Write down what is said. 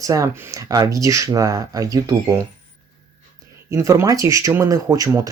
Це відійшле YouTube інформацію, що ми не хочемо.